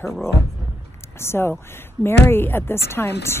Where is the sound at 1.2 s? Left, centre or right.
Left.